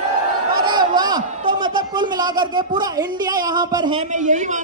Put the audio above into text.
अरे वाह, तो मतलब कुल मिलाकर के पूरा इंडिया यहाँ पर है, मैं यही।